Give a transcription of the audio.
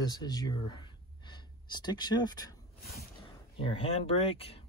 This is your stick shift, your handbrake.